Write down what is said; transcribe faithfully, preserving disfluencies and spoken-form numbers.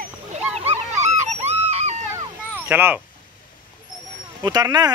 चलाओ, उतरना है।